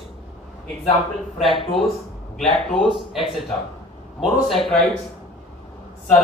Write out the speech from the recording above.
Example fructose, galactose, etcetera. Monosaccharides.